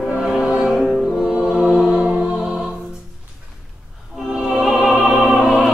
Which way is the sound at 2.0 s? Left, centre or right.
Centre.